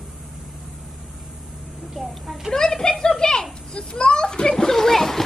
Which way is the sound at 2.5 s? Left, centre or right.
Centre.